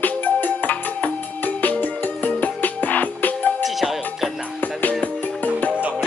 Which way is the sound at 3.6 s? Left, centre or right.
Centre.